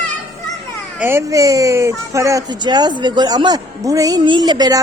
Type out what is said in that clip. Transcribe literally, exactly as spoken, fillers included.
Evet, para atacağız ve gol, ama burayı Nil'le beraber.